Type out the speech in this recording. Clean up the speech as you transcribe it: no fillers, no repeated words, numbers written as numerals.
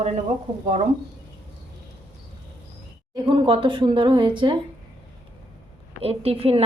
করে নেব, খুব গরম। দেখুন কত সুন্দর হয়েছে। এই টিফিন।